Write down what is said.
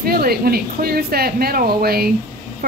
Feel it when it clears that metal away.